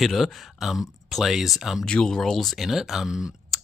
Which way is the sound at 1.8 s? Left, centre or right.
Centre.